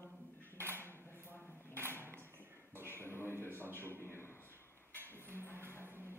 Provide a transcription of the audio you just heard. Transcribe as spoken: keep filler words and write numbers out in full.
Bestimmten Reformen. Și pentru noi interesant și opinia noastră.